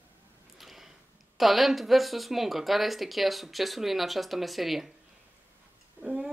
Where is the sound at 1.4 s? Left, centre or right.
Centre.